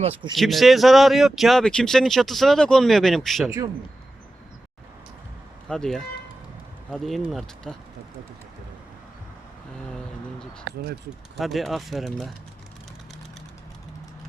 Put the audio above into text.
Kimseye zararı yok ki abi. Kimsenin çatısına da konmuyor benim kuşlarım. Çekiyor mu? Hadi ya. Hadi inin artık da. Ha, inecek. Sonra hepsi Hadi aferin be.